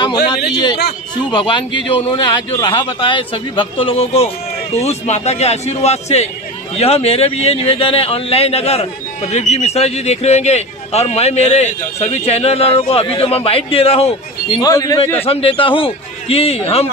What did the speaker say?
होना चाहिए। शिव भगवान की जो उन्होंने आज जो राह बताया सभी भक्तों लोगों को, तो उस माता के आशीर्वाद से यह मेरे भी ये निवेदन है। ऑनलाइन अगर प्रदीप जी मिश्रा जी देख रहे होंगे और मैं मेरे सभी चैनल वालों को अभी जो मैं बाइट दे रहा हूँ, इनको भी मैं कसम देता हूँ कि हम।